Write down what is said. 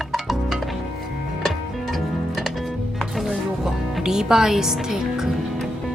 저는 요거 ribeye 스테이크.